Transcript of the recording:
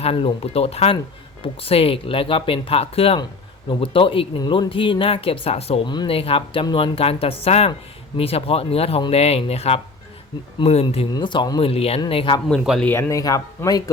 ท่านหลวงปู่โตะท่านปลุกเสกและก็เป็นพระเครื่องหลวงปู่โตะอีกหนึ่งรุ่นที่น่าเก็บสะสมนะครับจำนวนการจัดสร้างมีเฉพาะเนื้อทองแดงนะครับ10,000ถึง20,000เหรียญนะครับหมื่นกว่าเหรียญนะครับไม่เกิ